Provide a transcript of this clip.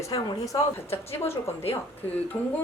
사용을 해서 바짝 찝어줄 건데요. 그 동공